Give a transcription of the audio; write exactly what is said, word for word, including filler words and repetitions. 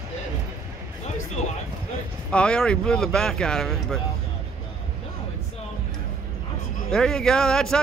No, he's still alive. Oh, he already blew the back out of it, but No, it's um. there you go. That's how.